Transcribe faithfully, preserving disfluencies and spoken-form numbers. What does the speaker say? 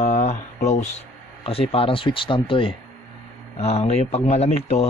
Close. Kasi parang switch lang to eh. Uh, ngayon pag malamig to,